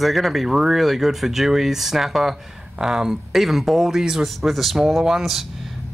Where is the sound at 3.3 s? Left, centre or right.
Centre.